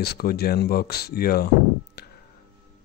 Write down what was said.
इसको जैन बॉक्स या।